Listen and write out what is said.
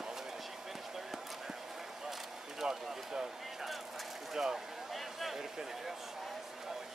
Keep walking. Good job. Good job. Way to finish.